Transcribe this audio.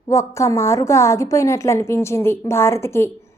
ఒక్క మారుగా ఆగిపోయినట్లు అనిపించింది భారతికి.